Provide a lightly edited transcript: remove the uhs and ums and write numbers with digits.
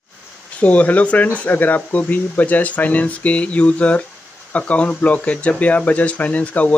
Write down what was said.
So hello friends, अगर आपको भी बजाज फाइनेंस के user account block है, जब भी आप बजाज फाइनेंस का।